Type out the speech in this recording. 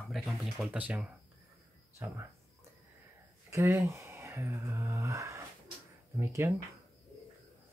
Mereka mempunyai kualitas yang sama. Oke, demikian.